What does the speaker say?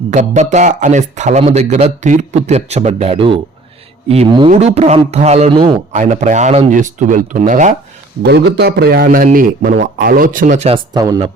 గబ్బతా అనే స్థలము దగ్గర తీర్పు తీర్చబడ్డాడు. ఈ మూడు ప్రాంతాలను ఆయన ప్రయాణం చేస్తూ వెళ్తుండగా గొల్గొతా ప్రయాణాన్ని మనం ఆలోచన చేస్తూ ఉన్నప్పుడు.